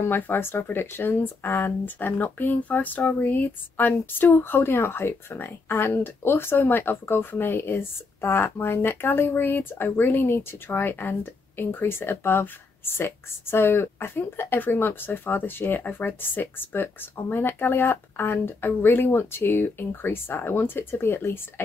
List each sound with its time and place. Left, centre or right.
0.0 s speech: left